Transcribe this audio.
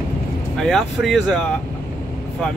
Aí a Frisa, a